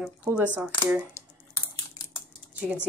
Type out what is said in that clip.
Pull this off here. As you can see,